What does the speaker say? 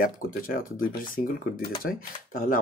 Rap করতে চাই, অর্থাৎ দুই পাশে সিঙ্গেল কোট দিতে চাই, তাহলে।